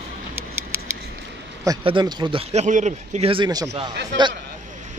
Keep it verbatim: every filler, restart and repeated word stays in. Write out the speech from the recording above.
طيب هذا ندخل الداخل يا خويا، الربح تلقاها زينة ان شاء الله.